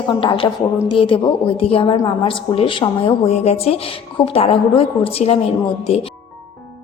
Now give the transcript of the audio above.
এখন ডালটা ফোড়ন দিয়ে দেবো। ওইদিকে আবার মামার স্কুলের সময়ও হয়ে গেছে, খুব তাড়াহুড়োই করছিলাম এর মধ্যে।